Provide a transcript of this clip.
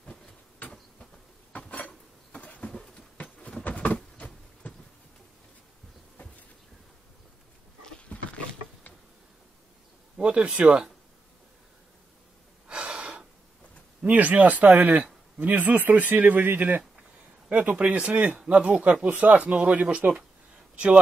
Вот и все. Нижнюю оставили внизу, струсили, вы видели. Эту принесли на двух корпусах, но вроде бы, чтоб пчела.